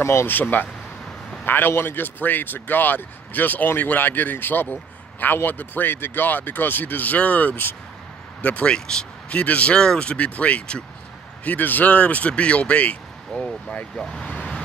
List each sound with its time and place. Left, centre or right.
0.0 s speech: left
0.3 s speech: left
8.4 s speech: left
11.4 s speech: left; by 14.6 s centre